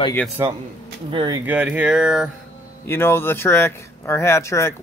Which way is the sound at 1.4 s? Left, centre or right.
Centre.